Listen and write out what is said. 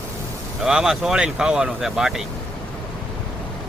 હવે આમાં સોળીને ખાવાનું છે બાટી.